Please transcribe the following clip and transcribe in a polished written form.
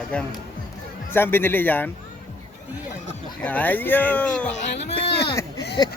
Saan binili yan? Ayo! Baka naman.